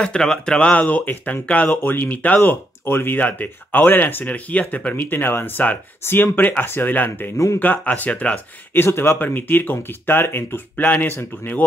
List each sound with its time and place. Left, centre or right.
0.0 s speech: centre
8.7 s speech: left
9.3 s speech: left